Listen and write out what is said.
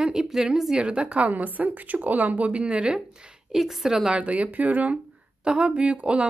İplerimiz yarıda kalmasın. Küçük olan bobinleri ilk sıralarda yapıyorum. Daha büyük olan